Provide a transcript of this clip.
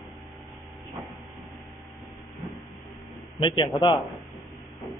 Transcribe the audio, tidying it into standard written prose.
Meic tiang khou ta.